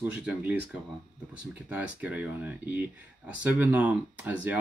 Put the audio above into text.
Слушать английского, допустим, китайские районы. И особенно